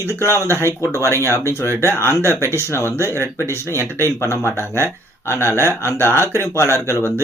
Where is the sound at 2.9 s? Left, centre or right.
Right.